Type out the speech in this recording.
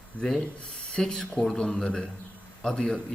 Ve seks kordonları adı.